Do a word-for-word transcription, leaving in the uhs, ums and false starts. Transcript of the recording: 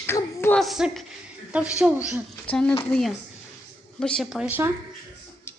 Кабасик! Та все вже, це не твоє. Буся прийшла.